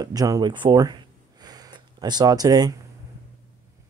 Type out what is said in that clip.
John Wick 4. I saw it today.